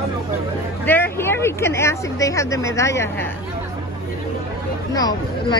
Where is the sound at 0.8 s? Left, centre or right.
Centre.